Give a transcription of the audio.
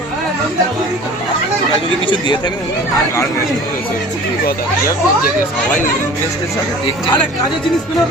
যদি কিছু দিয়ে থাকে গান মেরেছে, সত্যি কথা, কি আর করছে, সবাই ইন্টারেস্টের সাথে দেখছে। কাজের জিনিস পেলে।